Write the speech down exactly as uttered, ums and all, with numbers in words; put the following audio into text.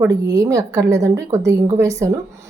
పొడి ఏమీ అక్కర్లేదండి, కొద్దిగా ఇంగు వేసాను.